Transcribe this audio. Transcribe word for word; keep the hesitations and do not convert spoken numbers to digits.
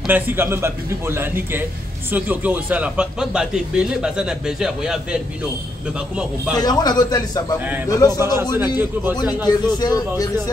Merci quand même. Bapublic bolandi ke soki okoki kosala pa bato ebele baza na besoin ya koya vers bino, mais bakoma kobanga. Yango nazotalisa bango lelo. Soki omoni guérisseur guérisseur.